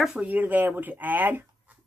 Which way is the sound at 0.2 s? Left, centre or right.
Right.